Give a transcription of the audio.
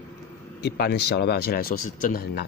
一般的小老百姓来说是真的很难。